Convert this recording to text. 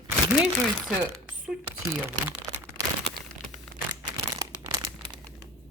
Знижується суттєво.